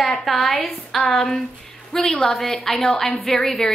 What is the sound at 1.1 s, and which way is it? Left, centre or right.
A woman's voice, centre.